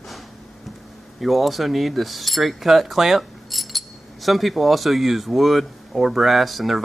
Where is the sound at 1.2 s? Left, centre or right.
Centre.